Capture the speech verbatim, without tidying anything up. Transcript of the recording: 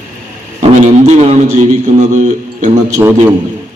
അവൻ എന്തിനാണ് ജീവിക്കുന്നത് എന്ന ചോദ്യം.